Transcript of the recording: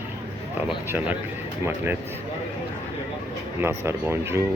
Tabak, çanak, magnet, nazar boncuğu.